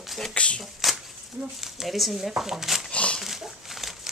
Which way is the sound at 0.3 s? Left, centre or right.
Left.